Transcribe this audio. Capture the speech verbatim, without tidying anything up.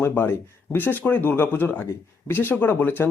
বাড়ে, বিশেষ করে দুর্গাপুজোর আগে। বিশেষজ্ঞরা বলেছেন।